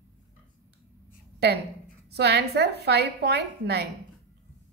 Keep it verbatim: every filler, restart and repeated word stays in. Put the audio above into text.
ten. So answer five point nine.